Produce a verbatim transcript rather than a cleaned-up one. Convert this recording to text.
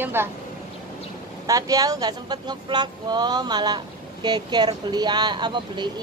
Ya, Mbak. Tadi aku nggak sempet ngevlog, oh malah geger beli apa beli.